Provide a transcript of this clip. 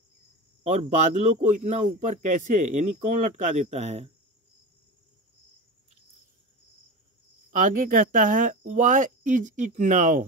और बादलों को इतना ऊपर कैसे, यानी कौन लटका देता है। आगे कहता है, why is it now.